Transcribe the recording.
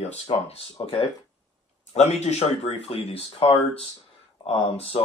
Of Skunks, okay? Let me just show you briefly these cards.